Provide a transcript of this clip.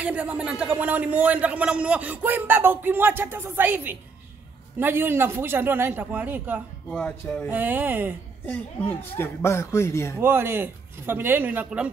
Ananiambia mama, nataka mwanao nimuoe, nataka mwanao nimuoe. Kwa hiyo baba ukimwacha hata sasa hivi. Na jioni namfungisha ndoa na nitakualika. Wacha wewe. Eh. Mimi nisikia vibaya kweli yani. Pole. Familia yenu inakula.